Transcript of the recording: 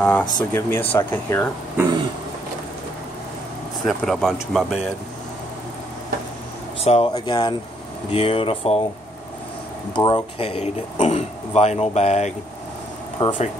So give me a second here. Flip it up onto my bed. So again, beautiful brocade vinyl bag, perfect.